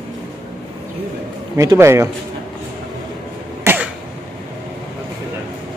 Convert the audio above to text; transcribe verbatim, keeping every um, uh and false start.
Itu bae yo.